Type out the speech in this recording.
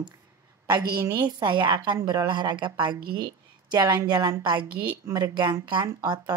Pagi ini saya akan berolahraga pagi, jalan-jalan pagi, meregangkan otot.